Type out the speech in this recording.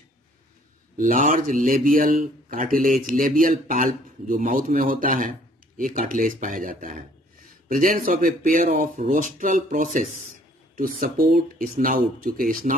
Large labial cartilage, labial palp जो mouth में होता है, ये कार्टिलेज पाया जाता है। Presence of a pair of rostral process to support snout, चूंकि।